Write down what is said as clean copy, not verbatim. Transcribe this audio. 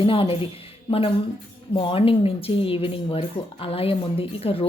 అనేది మనం మార్నింగ్ నుంచి ఈవినింగ్ వరకు అలాగే ఉంది. ఇక.